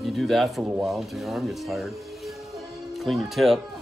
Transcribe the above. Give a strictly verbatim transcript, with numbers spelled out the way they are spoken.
You do that for a little while until your arm gets tired. Clean your tip.